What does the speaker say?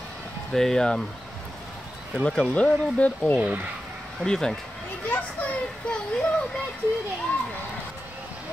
They look a little bit old. What do you think? They just look a little bit too dangerous.